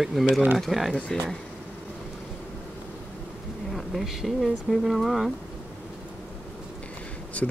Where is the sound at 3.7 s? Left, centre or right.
Centre.